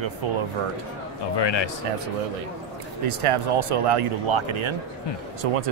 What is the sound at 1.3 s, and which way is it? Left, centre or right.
Speech, left.